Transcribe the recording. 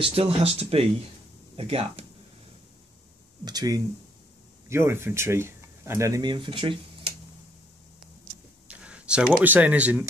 There still has to be a gap between your infantry and enemy infantry. So what we're saying is in